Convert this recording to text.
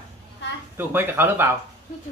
ค่ะ ถูกหวยกับเขาหรือเปล่า